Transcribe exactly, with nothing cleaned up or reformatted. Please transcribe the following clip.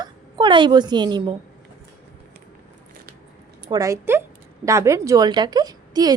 কড়াই বসিয়ে নিব। কড়াইতে ডাবের জলটাকে দিয়ে।